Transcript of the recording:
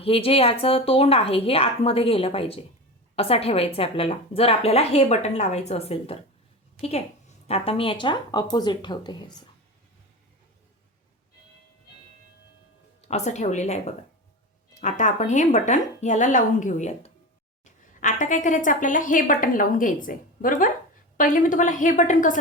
हे जे याचं तोंड आहे हे आतमध्ये गेलं पाहिजे, असा ठेवायचं आहे आपल्याला, जर आपल्याला हे बटन लावायचं असेल तर. ठीक आहे, आता मी याच्या अपोजिट ठेवते, हे असं असं ठेवलेलं आहे बघा. आता आपण हे बटन ह्याला लावून घेऊयात. आता काय करायचं आपल्याला, हे बटन लावून घ्यायचं आहे, बरोबर. पहिले मी तुम्हाला हे बटन कसं